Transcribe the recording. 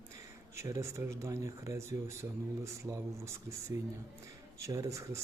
Через страждання хрест Його осягнули славу Воскресіння. Через Христа.